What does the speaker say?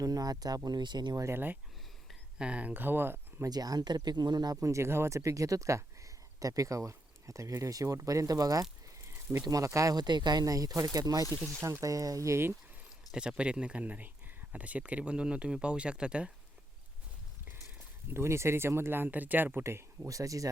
आजचा आपण विषय निवडलेला आहे गव्हा, म्हणजे आंतरपीक म्हणून आपण जे गव्हाचं पीक घेतो का त्या पिकावर. आता व्हिडिओ शेवटपर्यंत बघा, मी तुम्हाला काय होतं आहे काय नाही थोडक्यात माहिती कशी सांगता येईल त्याचा प्रयत्न करणार आहे. आता शेतकरी बंधूंनो, तुम्ही पाहू शकता तर दोन्ही सरीच्या मधलं अंतर 4 फूट आहे. ऊसाची.